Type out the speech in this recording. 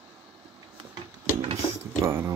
This is the bottom.